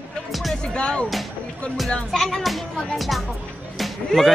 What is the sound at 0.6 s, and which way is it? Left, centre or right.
Speech, left.